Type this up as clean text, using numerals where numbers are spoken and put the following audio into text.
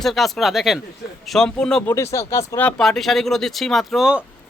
কাজ করা, দেখেন সম্পূর্ণ বুটিক্স কাজ করা পার্টি শাড়িগুলো দিচ্ছি মাত্র।